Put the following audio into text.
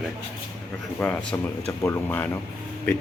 ก็คือว่าเสมอจากบนลงมาเนาะปิด